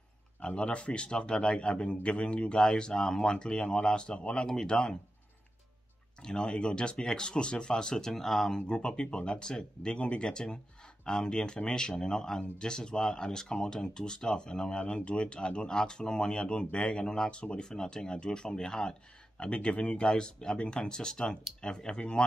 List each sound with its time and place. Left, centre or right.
0.4 s speech: left
6.2 s speech: left